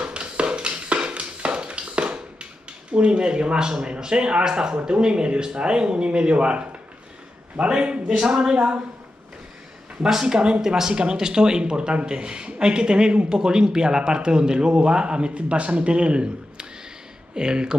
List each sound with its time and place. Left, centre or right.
0.0 s a sound: right
2.9 s a man's voice: right
10.2 s a man's voice: right